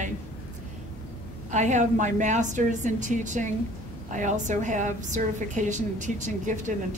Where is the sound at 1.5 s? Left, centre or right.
Right.